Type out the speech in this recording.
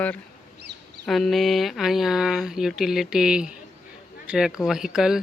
અને અહીંયા utility track vehicle.